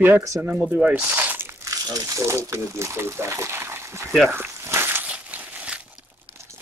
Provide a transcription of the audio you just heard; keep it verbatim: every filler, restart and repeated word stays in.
P X, and then we'll do ice. I was so hoping it'd be a closed package. Yeah.